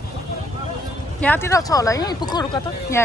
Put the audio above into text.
यहाँतिर छ होला, यहीँ पुकुरुका त यहाँ।